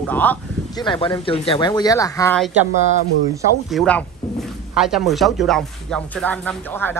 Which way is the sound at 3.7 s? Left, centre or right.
Centre.